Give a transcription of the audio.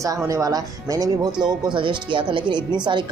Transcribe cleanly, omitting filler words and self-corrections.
होने वाला है। मैंने भी बहुत लोगों को सजेस्ट किया था, लेकिन इतनी सारी।